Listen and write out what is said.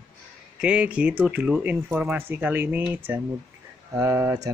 Oke, gitu dulu informasi kali ini. Jangan.